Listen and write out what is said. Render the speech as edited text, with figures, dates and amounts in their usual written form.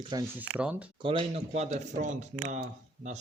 Kręcić front. Kolejno kładę front na nasz